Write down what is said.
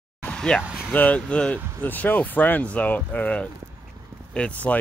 Yeah, the show Friends, though, it's like.